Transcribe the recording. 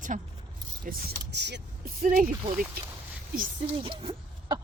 참, 쓰레기 버릴게. 이 쓰레기.